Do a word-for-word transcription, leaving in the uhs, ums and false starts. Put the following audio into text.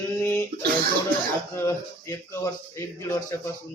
त्यांनी अ, जेवढं आज एक वर्ष, एक दीड वर्षापासून.